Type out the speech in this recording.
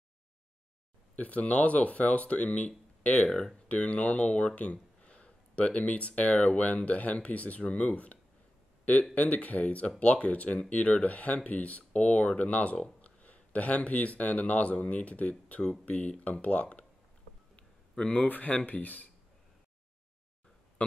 If the nozzle fails to emit air during normal working, but emits air when the handpiece is removed, it indicates a blockage in either the handpiece or the nozzle. The handpiece and the nozzle needed to be unblocked. Remove handpiece.